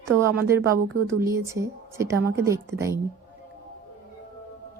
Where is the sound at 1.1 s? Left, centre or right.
Centre.